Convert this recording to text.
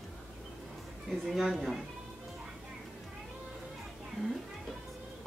Is yanyan.